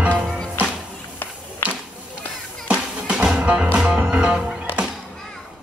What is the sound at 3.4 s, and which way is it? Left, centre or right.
Music, right.